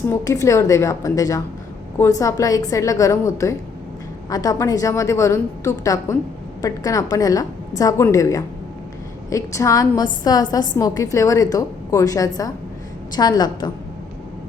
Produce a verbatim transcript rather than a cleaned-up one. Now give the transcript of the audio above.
Smoky flavour देऊया आपण त्याच्या. कोळसा आपला एक साईडला गरम होतोय. आता आपण ह्याच्यामध्ये वरून तूप टाकून पटकन आपण ह्याला झाकून ठेवूया. एक छान मस्त असा स्मोकी फ्लेवर येतो कोळशाचा, छान लागतं.